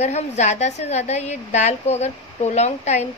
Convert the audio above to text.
अगर हम ज़्यादा से ज़्यादा ये दाल को अगर प्रोलॉन्ग टाइम।